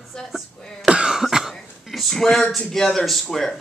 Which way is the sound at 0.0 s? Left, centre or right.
Centre.